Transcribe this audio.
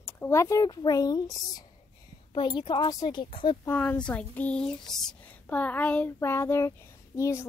Leathered reins, but you can also get clip-ons like these, but I rather use